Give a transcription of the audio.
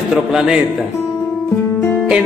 Nuestro planeta.